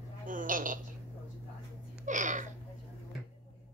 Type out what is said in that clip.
No.